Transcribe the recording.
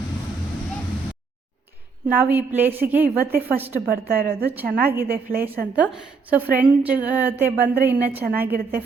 ನಾವು ಈ ಪ್ಲೇಸಿಗೆ ಇವತ್ತೇ ಫಸ್ಟ್ ಬರ್ತಾ ಇರೋದು. ಚೆನ್ನಾಗಿದೆ ಪ್ಲೇಸ್ ಅಂತೂ. ಸೊ ಫ್ರೆಂಡ್ ಜೊತೆ ಬಂದರೆ ಇನ್ನೂ ಚೆನ್ನಾಗಿರುತ್ತೆ.